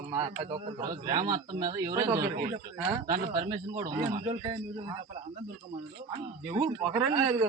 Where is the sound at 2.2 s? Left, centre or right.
Right.